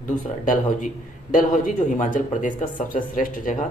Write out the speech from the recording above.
दूसरा, डलहौजी। डलहौजी जो हिमाचल प्रदेश का सबसे श्रेष्ठ जगह।